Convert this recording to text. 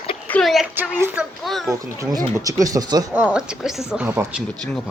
그런 약점이 있었고. 뭐 근데 동영상 뭐 찍고 있었어? 어, 찍고 있었어. 봐봐, 친구 찍은 거 봐.